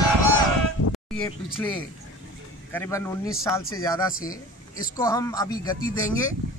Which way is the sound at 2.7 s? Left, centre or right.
Centre.